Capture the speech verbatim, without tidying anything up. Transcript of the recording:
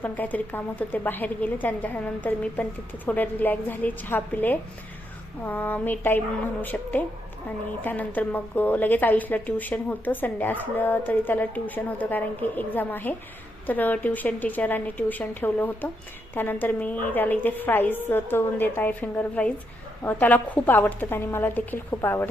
पण काहीतरी काम होतं, ते बाहेर गेले. त्यांच्यानंतर मी पण तिथे थोडं रिलॅक्स झाले, चहा पिले, मी टाईम म्हणू शकते. आणि त्यानंतर मग लगेच आयुषला ट्युशन होतं. संडे असलं तरी त्याला ट्युशन होतं, कारण की एक्झाम आहे. तर ट्युशन टीचरांनी ट्युशन ठेवलं होतं. त्यानंतर मी त्याला इथे फ्राईज तळून देत आहे, फिंगर फ्राईज. त्याला खूप आवडतात आणि मला देखील खूप आवडतात.